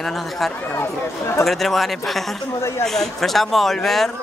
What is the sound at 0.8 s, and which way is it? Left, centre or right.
Speech, left.